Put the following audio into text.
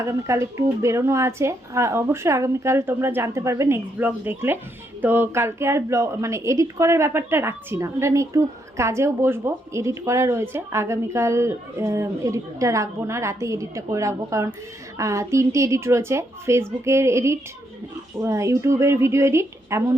আগামীকাল একটু বেরোনো আছে, অবশ্যই আগামীকাল তোমরা জানতে পারবে নেক্সট ব্লগ দেখলে। তো কালকে আর ব্লগ মানে এডিট করার ব্যাপারটা রাখছি না, আমরা নিয়ে একটু কাজেও বসবো, এডিট করা রয়েছে। আগামীকাল এডিটটা রাখবো না, রাতে এডিটটা করে রাখবো, কারণ তিনটে এডিট রয়েছে, ফেসবুকের এডিট, ইউটিউবের ভিডিও এডিট, এমন।